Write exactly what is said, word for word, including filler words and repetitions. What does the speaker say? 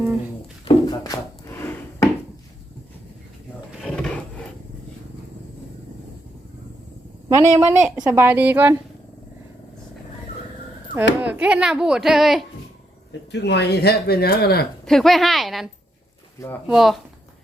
ครับครับ มานี่มานี่สบายดีก่อน เออก็เห็นหน้าบูดเธอเอ้ย ชื่อหน่อยแท้เป็นหยังอะนะ ถือไฟให้นั่น เนาะ บ่